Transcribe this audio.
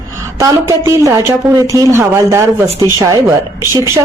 तालुक्यातील राजापूर येथील हवालदार वस्ती शाळेवर शिक्षक.